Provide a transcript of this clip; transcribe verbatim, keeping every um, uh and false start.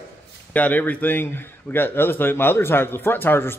Got everything. We got the other thing. My other tires, the front tires are